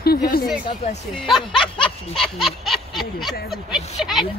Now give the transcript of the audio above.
You're sick. God bless you. See you. Thank you for everything.